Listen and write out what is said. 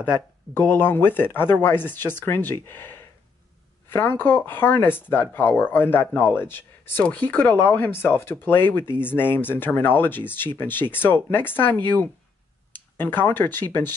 That go along with it. Otherwise, it's just cringy. Franco harnessed that power and that knowledge. So he could allow himself to play with these names and terminologies, cheap and chic. So next time you encounter cheap and